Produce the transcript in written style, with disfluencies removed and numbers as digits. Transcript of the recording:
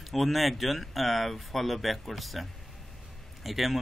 অন্য একজন follow back করছে। এটাই।